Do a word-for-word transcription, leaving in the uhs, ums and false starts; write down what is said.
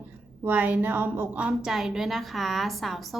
ไว้ในอ้อมอกอ้อมใจด้วยนะคะ สาวโส